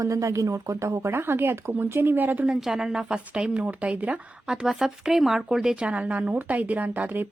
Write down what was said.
ಒಂದೊಂದಾಗಿ ನೋಡ್ಕೊತಾ ಹೋಗೋಣ. ಹಾಗೆ ಅದಕ್ಕೂ ಮುಂಚೆ ನೀವು ಯಾರಾದರೂ ನನ್ನ ಚಾನಲ್ನ ಫಸ್ಟ್ ಟೈಮ್ ನೋಡ್ತಾ ಇದ್ದೀರಾ ಅಥವಾ ಸಬ್ಸ್ಕ್ರೈಬ್ ಮಾಡ್ಕೊಳ್ದೆ ಚಾನಲ್ನ ನೋಡ್ತಾ ಇದ್ದೀರಾ ಅಂತಾದರೆ,